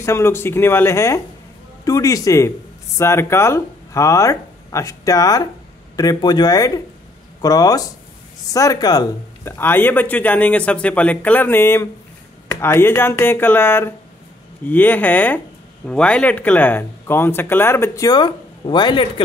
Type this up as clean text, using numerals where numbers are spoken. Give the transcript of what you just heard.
हम लोग सीखने वाले हैं 2D shape, circle, heart, star, trapezoid, cross, circle. तो आइए बच्चों जानेंगे सबसे पहले कलर नेम। आइए जानते हैं कलर। ये है वायलेट कलर। कौन सा कलर बच्चों? Violet colour.